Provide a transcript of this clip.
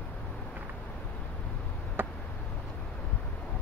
(no speech)